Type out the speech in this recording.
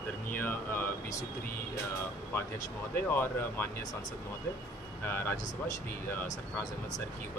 आदरणीय 20 सूत्री उपाध्यक्ष महोदय और माननीय सांसद महोदय राज्यसभा श्री सरफराज अहमद सर की।